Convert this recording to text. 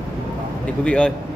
Thì quý vị ơi.